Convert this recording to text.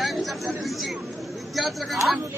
కల్పించి విద్యార్థులకు.